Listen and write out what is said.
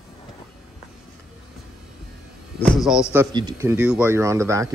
This is all stuff you can do while you're on the vacuum.